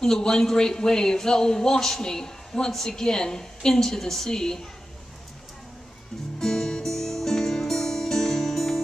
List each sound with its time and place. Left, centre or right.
0.0 s a man's voice: centre
6.4 s music: centre